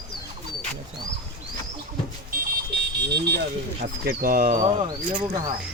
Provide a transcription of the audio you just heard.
আজকে কর।